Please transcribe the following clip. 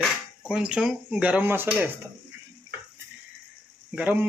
కొంచెం గరం మసాలా వేస్తా. గరం.